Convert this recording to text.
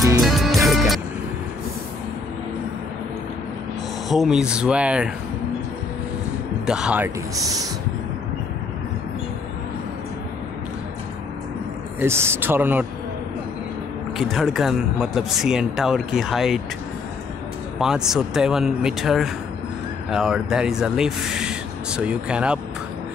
की धड़कन। Home is where the heart is. इस टोरंटो की धड़कन मतलब CN tower की हाइट 553 मीटर और there is a lift so you can up.